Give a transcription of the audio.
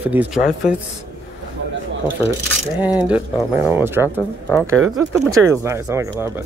For these Dri-FITs. Oh, for, dang, dude. Oh man, I almost dropped them. Okay, the material's nice. I don't gonna lie, but.